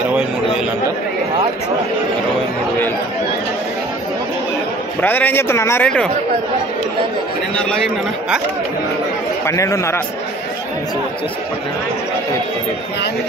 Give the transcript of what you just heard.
23,000 అంట. 23,000. బ్రదర్ ఏం చెప్తున్నా రేటు? 12.5. వచ్చేసి 12.5 చెప్తుంది.